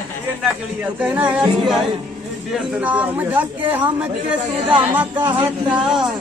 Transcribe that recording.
तो कहना है आज क्या है कि नाम धके हमके सुदामा कहता।